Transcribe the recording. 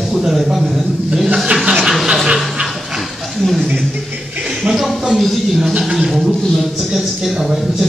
พูดอะไรบ้างนั้นเดี๋ยวจะพูดมากเกินไป มันต้องมีที่จริงนะที่จริงผมลุกขึ้นมาสเก็ตเอาไว้ไม่ใช่